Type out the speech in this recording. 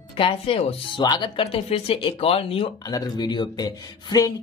कैसे हो? स्वागत करते हैं फिर से एक और new another video पे। फ्रेंड,